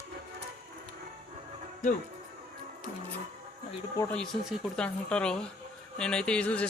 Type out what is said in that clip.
Night పూట ఇసుల్సి కుడతా అంటుంటారు. నేనైతే ఇసుల్సి.